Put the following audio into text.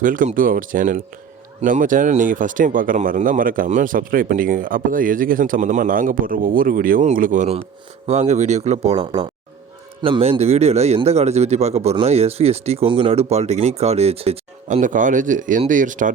Welcome to our channel. நம்ம channel நீங்கள் first time பார்க்குற மாதிரி இருந்தால் மறக்காமல் சப்ஸ்கிரைப் பண்ணிக்கோங்க. அப்போ தான் எஜுகேஷன் சம்மந்தமாக நாங்கள் போடுற ஒவ்வொரு வீடியோவும் உங்களுக்கு வரும். வாங்க, வீடியோக்குள்ளே போகலாம். நம்ம இந்த வீடியோவில் எந்த காலேஜ் பற்றி பார்க்க போகிறோம்னா, SVST Kongunadu polytechnic college. அந்த காலேஜ் எந்த இயர் ஸ்டார்ட்